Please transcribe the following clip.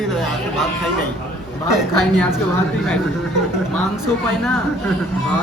ভাত খাই নাই। ভাত খাইনি আজকে, ভাতই খাইনি, মাংস পাই না।